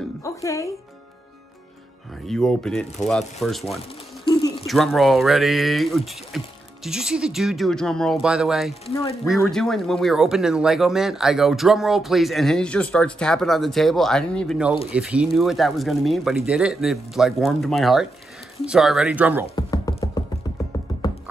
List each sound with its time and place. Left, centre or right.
0.2 s speech: centre
2.2 s speech: centre
4.2 s a sound: centre
4.6 s speech: centre
8.8 s speech: centre
9.2 s speech: centre
19.4 s music: centre